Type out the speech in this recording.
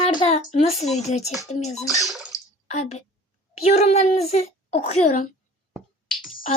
Nasıl bir video çektim yazın. Abi yorumlarınızı okuyorum.